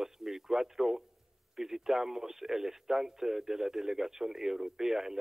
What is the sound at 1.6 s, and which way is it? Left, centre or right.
Speech, centre.